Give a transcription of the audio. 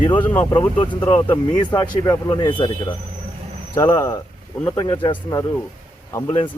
ఈరోజు మా ప్రభుత్వం వచ్చిన తర్వాత మీ సాక్షి పేపర్లోనే వేశారు. ఇక్కడ చాలా ఉన్నతంగా చేస్తున్నారు అంబులెన్స్.